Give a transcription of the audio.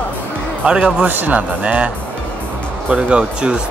あれが物資なんだね。これが宇宙ス